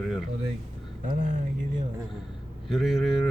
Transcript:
Yürüyorum. Oraya. Ana geliyor. Yürü yürü yürü.